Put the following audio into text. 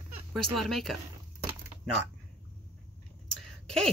Wears a lot of makeup. Not. Okay.